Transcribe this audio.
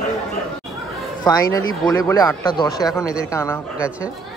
Finally বলে বলে 8:10-এ এখন এদেরকে আনা গেছে।